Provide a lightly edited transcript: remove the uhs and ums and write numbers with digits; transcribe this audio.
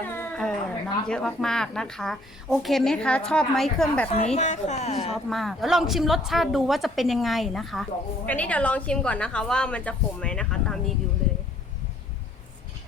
เออน้ำเยอะมากๆนะคะ โอเคไหมคะ ชอบไหมเครื่องแบบนี้ ชอบมาก เดี๋ยวลองชิมรสชาติดูว่าจะเป็นยังไงนะคะ อันนี้เดี๋ยวลองชิมก่อนนะคะ ว่ามันจะขมไหมนะคะ ตามรีวิวเลย